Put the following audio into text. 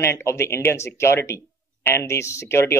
Of the Indian security and the security.